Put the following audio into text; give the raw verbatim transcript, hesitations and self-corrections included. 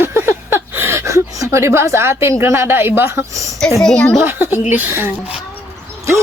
O di ba sa atin Granada iba. Is it Bomba. English. Uh.